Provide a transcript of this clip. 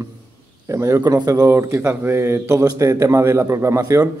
El mayor conocedor quizás de todo este tema de la proclamación.